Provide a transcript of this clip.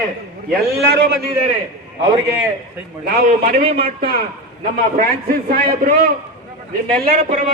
ಎಲ್ಲರೂ ಬಂದಿದ್ದಾರೆ. ಅವರಿಗೆ ನಾವು ಮನವಿ ಮಾಡ್ತಾ ನಮ್ಮ ಫ್ರಾನ್ಸಿಸ್ ಸಾಹೇಬ್ರು ನಿಮ್ಮೆಲ್ಲರ ಪರವಾಗಿ.